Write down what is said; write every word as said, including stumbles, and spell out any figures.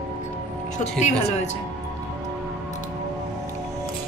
সত্যিই ভালো হয়েছে।